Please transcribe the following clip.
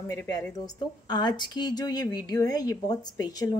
मेरे प्यारे दोस्तों, आज की जो ये वीडियो है ये बहुत स्पेशल।